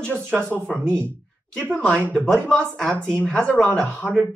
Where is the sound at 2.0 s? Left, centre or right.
Right.